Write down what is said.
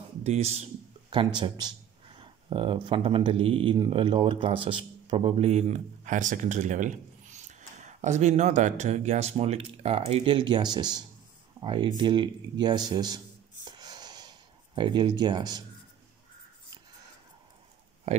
These concepts fundamentally in lower classes, probably in higher secondary level. As we know that ideal gas.